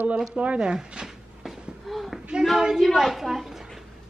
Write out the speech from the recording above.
A little floor there. There's only two whites left.